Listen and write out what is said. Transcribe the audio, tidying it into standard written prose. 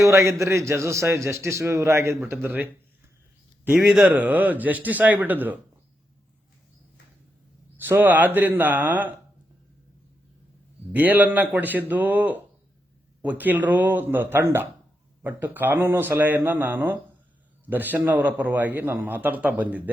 ಇವರಾಗಿದ್ರಿ, judges justice ಇವರಾಗಿದ್ಬಿಟ್ಟಿದ್ರಿ, ಟಿವಿದವರು justice ಆಗಿಬಿಟ್ಟಿದ್ರು. So ಆದ್ದರಿಂದ ಬೇಲನ್ನು ಕೊಡಿಸಿದ್ದು ವಕೀಲರು, ಒಂದು ತಂಡ. ಬಟ್ ಕಾನೂನು ಸಲಹೆಯನ್ನು ನಾನು ದರ್ಶನ್ ಅವರ ಪರವಾಗಿ ನಾನು ಮಾತಾಡ್ತಾ ಬಂದಿದ್ದೆ.